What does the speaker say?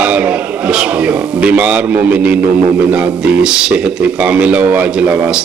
بسم اللہ۔ بیمار مومنین و مومنات دی صحت کاملہ و عاجلہ واسطے۔